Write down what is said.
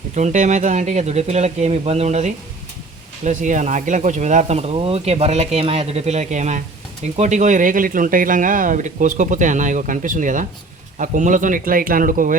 ఇట్లుంటే ఏమవుతుందంటే ఇక దుడ్డు పిల్లలకి ఏమి ఇబ్బంది ఉండదు. ప్లస్ ఇక నాకు కొంచెం యథార్థం ఉంటుంది. ఓకే బర్రెలకి ఏమా, దుడ్డు పిల్లలకి ఏమా. ఇంకోటి ఇగో ఈ రేకులు ఇట్లా ఉంటాయి, ఇలాగా వీటికి కోసుకోపోతాయి అన్న. ఇగో కనిపిస్తుంది కదా, ఆ కొమ్ములతో ఇట్లా ఇట్లా అనుకో.